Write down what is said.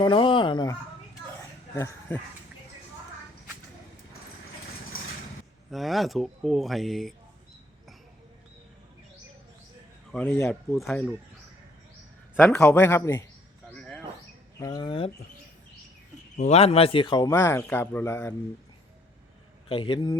เนาะนะ สาธุปู่ให้ ขออนุญาตปู่ถ่ายรูป สันเขาไหมครับนี่ สันแล้ว ครับ เมื่อวานว่าสิเข้ามากราบแล้วละ อัน ก็เห็น